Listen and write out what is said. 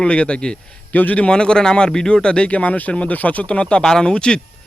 লেগে থাকে, কেউ যদি মনে করেন আমার ভিডিওটা দেখে মানুষের মধ্যে সচেতনতা বাড়ানো উচিত,